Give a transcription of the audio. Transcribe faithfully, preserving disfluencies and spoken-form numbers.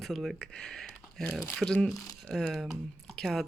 E, fırın e, kağıdı.